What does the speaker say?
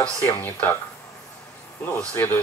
Совсем не так. Ну, следует.